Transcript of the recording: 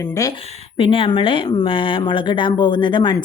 ഉണ്ട്. പിന്നെ നമ്മൾ മുളകിടാൻ പോകുന്നത്.